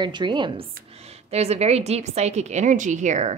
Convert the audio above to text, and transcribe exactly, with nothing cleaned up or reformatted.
Dreams. There's a very deep psychic energy here.